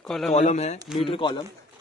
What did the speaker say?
Column है, metre column.